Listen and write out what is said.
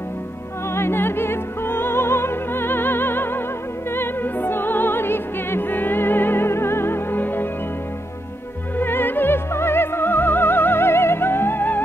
Einer wird kommen, dem soll ich gehören. Wenn ich bei seinem